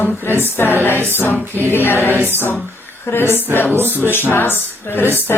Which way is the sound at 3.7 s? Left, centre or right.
Right.